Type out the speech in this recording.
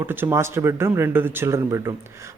ఒకటి వచ్చి master bedroom, రెండోది చిల్డ్రన్ బెడ్రూమ్.